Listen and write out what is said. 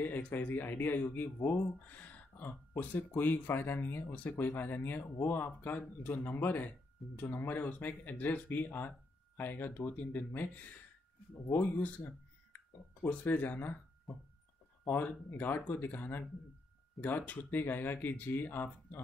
XYZ ID आई होगी, वो उससे कोई फ़ायदा नहीं है, उससे कोई फ़ायदा नहीं है। वो आपका जो नंबर है उसमें एक एड्रेस भी आएगा 2-3 दिन में, वो यूज़ उस पर जाना और गार्ड को दिखाना। गार्ड छूटते ही कहेगा कि जी आप।